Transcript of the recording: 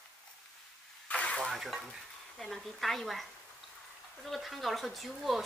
来嘛，给你打一碗。我这个汤熬了好久哦。